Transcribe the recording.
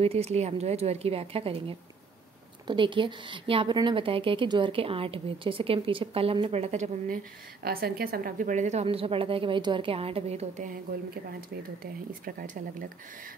हुई थी, इसलिए हम जो है ज्वर की व्याख्या करेंगे। तो देखिए यहाँ पर उन्होंने बताया गया कि ज्वर के 8 भेद, जैसे कि हम पीछे कल हमने पढ़ा था जब हमने संख्या संप्राप्ति पढ़े थे तो हमने उसमें पढ़ा था कि भाई ज्वर के 8 भेद होते हैं, गुल्म के 5 भेद होते हैं, इस प्रकार से अलग अलग।